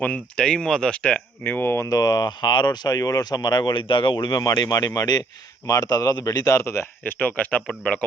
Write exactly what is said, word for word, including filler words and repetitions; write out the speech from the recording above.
ಒಂದು ಟೈಮು ಅದು ಅಷ್ಟೇ. ನೀವು ಒಂದು ಆರು ವರ್ಷ ಏಳು ವರ್ಷ ಮರಗಳಿದ್ದಾಗ ಉಳುಮೆ ಮಾಡಿ ಮಾಡಿ ಮಾಡಿ ಮಾಡ್ತಾಯಿದ್ರೆ ಅದು ಬೆಳೀತಾ ಇರ್ತದೆ. ಎಷ್ಟೋ ಕಷ್ಟಪಟ್ಟು ಬೆಳ್ಕೊ.